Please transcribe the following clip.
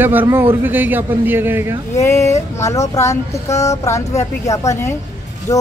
भर में और भी कई ज्ञापन दिए गए क्या? ये मालवा प्रांत का प्रांतव्यापी ज्ञापन है जो।